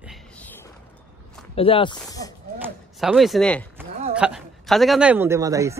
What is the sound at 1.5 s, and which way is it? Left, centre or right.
Speech, centre.